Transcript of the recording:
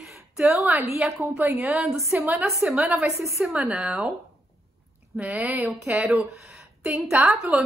Estão ali acompanhando, semana a semana vai ser semanal, né? Eu quero tentar, pelo